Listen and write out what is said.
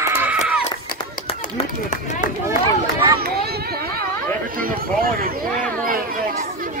Super, super mooi. We hebben kunnen volgen, kei mooie tekst.